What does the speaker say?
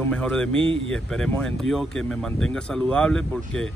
Lo mejor de mí y esperemos en Dios que me mantenga saludable, porque